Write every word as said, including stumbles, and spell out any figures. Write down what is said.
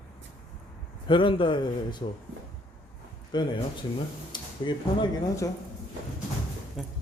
베란다에서 빼네요, 짐을. 되게 편하긴 하죠. 네.